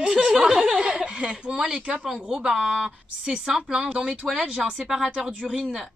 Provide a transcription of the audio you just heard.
Ce soir. Pour moi, les cups, en gros, ben, c'est simple, hein. Dans mes toilettes, j'ai un séparateur d'urine.